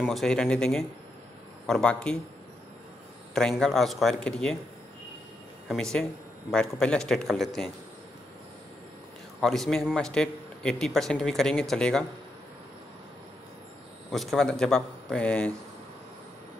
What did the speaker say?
वैसे ही रहने देंगे और बाकी ट्रायंगल और स्क्वायर के लिए हम इसे वायर को पहले स्ट्रेट कर लेते हैं। और इसमें हम स्ट्रेट 80% भी करेंगे चलेगा। उसके बाद जब आप।